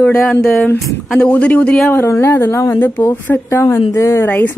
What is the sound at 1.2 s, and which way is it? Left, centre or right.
Speech, centre.